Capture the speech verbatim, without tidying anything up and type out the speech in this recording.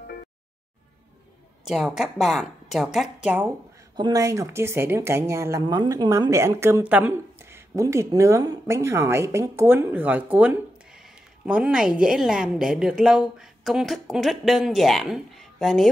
Chào các bạn, chào các cháu. Hôm nay Ngọc chia sẻ đến cả nhà làm món nước mắm để ăn cơm tấm, bún thịt nướng, bánh hỏi, bánh cuốn, gỏi cuốn. Món này dễ làm để được lâu, công thức cũng rất đơn giản. Và nếu